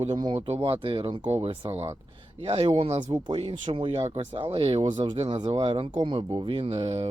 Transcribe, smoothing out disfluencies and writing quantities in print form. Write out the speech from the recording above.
Будемо готувати ранковий салат. Я його назву по-іншому якось, але я його завжди називаю ранковим, бо він